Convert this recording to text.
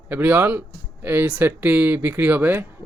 Everyone, এই সেটটি বিক্রি হবে।